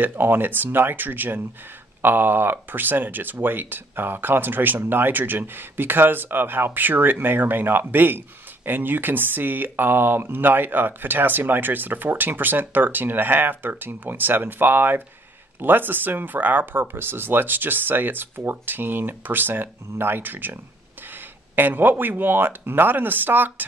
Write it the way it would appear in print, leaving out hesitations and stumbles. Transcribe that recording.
On its nitrogen percentage, its weight, concentration of nitrogen, because of how pure it may or may not be. And you can see potassium nitrates that are 14%, 13.5%, 13.75. Let's assume for our purposes, let's just say it's 14% nitrogen. And what we want, not in the stock